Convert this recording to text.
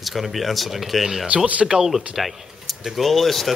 It's going to be answered in Kenya. So what's the goal of today? The goal is that